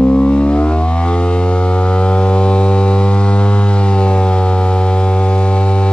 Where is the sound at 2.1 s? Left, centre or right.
Left.